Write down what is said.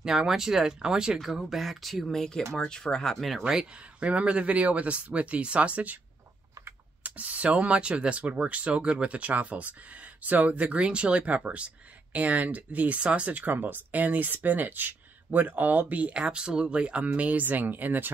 Now I want you to go back to Make It March for a hot minute, right? Remember the video with the sausage? So much of this would work so good with the chaffles. So the green chili peppers and the sausage crumbles and the spinach would all be absolutely amazing in the